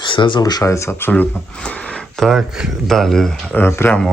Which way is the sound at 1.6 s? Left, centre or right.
Centre.